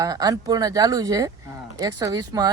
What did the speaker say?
અન્નપૂર્ણા ચાલુ છે. 120માં.